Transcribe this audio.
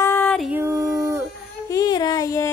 Are you? Here I